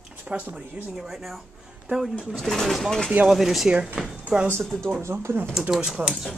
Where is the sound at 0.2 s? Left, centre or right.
Right.